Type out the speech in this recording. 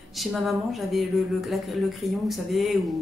Chez ma maman, j'avais le crayon, vous savez, où